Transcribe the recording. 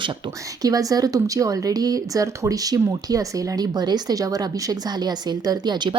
शकतो. किंवा जर तुमची ऑलरेडी जर थोडीशी मोठी असेल आणि बरेच त्याच्यावर अभिषेक झाले असेल तर ती अजिबात.